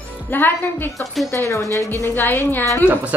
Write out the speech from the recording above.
Lahat ng TikToks ni Tyrone, ginagaya niya. Tapos.